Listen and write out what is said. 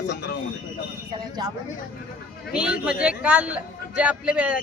संदर्भामध्ये. मी म्हणजे काल जे आपले.